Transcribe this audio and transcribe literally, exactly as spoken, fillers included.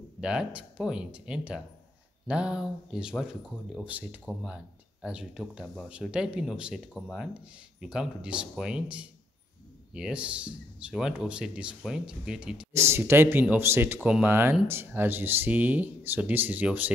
That point, enter. Now there's what we call the offset command, as we talked about. So type in offset command, you come to this point. Yes, so you want to offset this point, you get it. Yes, you type in offset command, as you see. So this is the offset.